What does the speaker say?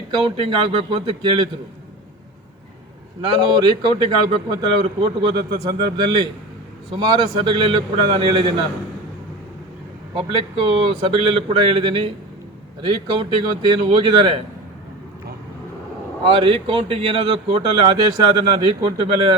Recounting ಆಗಬೇಕು ಅಂತ ಕೇಳಿದರು. ನಾನು ರೀಕೌಂಟಿಂಗ್ ಆಗಬೇಕು ಅಂತ ಅವರು ಕೋರ್ಟ್ಗೆ ಹೋದಂಥ ಸಂದರ್ಭದಲ್ಲಿ ಸುಮಾರು ಸಭೆಗಳಲ್ಲೂ ಕೂಡ ನಾನು ಹೇಳಿದ್ದೀನಿ. ನಾನು ಪಬ್ಲಿಕ್ ಸಭೆಗಳಲ್ಲೂ ಕೂಡ ಹೇಳಿದ್ದೀನಿ. ರೀಕೌಂಟಿಂಗ್ ಅಂತ ಏನು ಹೋಗಿದ್ದಾರೆ, ಆ ರೀಕೌಂಟಿಂಗ್ ಏನಾದರೂ ಕೋರ್ಟಲ್ಲಿ ಆದೇಶ ಆದರೆ ನಾನು ರೀಕೌಂಟಿಂಗ್ ಮೇಲೆ.